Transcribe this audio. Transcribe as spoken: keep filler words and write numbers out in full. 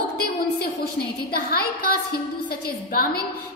थे वो उनसे खुश नहीं थे। The high caste Hindu such as Brahmin।